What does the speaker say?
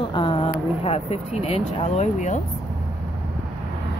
We have 15-inch alloy wheels.